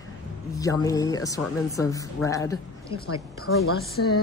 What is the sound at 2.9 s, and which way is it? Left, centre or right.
A woman's voice, left.